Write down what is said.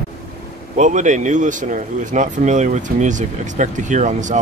What would a new listener who is not familiar with your music expect to hear on this album?